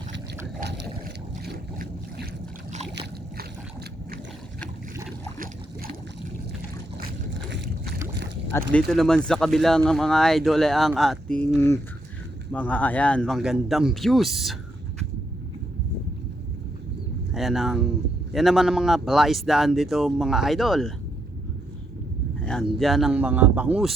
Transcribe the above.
At dito naman sa kabilang mga idol ay ang ating mga ayan, magandang views. Ayan naman ang mga palaisdaan dito mga idol. Ayan, diyan ang mga bangus.